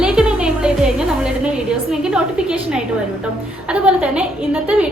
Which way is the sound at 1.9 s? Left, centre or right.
Centre.